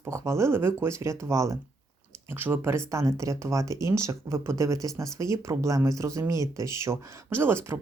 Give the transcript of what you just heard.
Похвалили, ви когось врятували. Якщо ви перестанете рятувати інших, ви подивитесь на свої проблеми і зрозумієте, що, можливо, у вас